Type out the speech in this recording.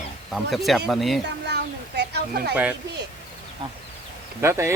ตำแซ่บๆวันนี้ ตำลาว18เอาเท่าไหร่ดีพี่ แล้วแต่